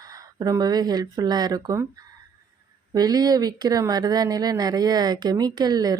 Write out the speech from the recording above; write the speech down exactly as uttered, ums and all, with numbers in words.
ரொம்பவே ஹெல்ப்ஃபுல்லாக இருக்கும். வெளியே விற்கிற மருதாணியில் நிறைய கெமிக்கல்.